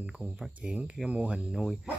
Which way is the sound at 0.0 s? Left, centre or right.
Centre.